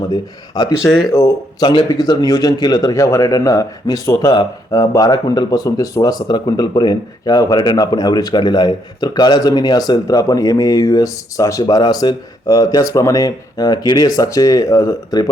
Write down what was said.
मध्ये अतिशय चांगल्यापैकी जर नियोजन केलं तर ह्या व्हरायट्यांना मी स्वतः 12 क्विंटलपासून ते 16-17 क्विंटलपर्यंत ह्या व्हरायट्यांना आपण ॲव्हरेज काढलेला आहे. तर काळ्या जमिनी असेल तर आपण MAUS 612 असेल, त्याचप्रमाणे KDS 753.